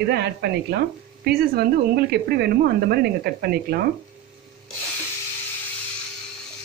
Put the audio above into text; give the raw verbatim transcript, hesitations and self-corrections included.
இதை ஆட் பண்ணிக்கலாம். பீசஸ் வந்து உங்களுக்கு எப்படி வேணுமோ அந்த மாதிரி நீங்கள் கட் பண்ணிக்கலாம்.